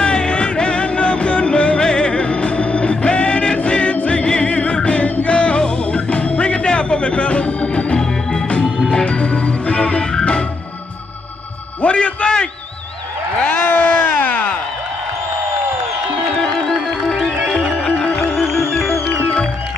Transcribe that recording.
I ain't had no good loving, plenty since you've been gone. Bring it down for me, fellas. What do you think? Yeah!